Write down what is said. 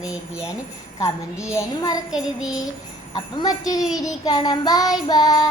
ചെയ്യാനും കമൻറ്റ് ചെയ്യാനും മറക്കരുതേ. അപ്പം മറ്റൊരു വീഡിയോ കാണാം. Bye bye.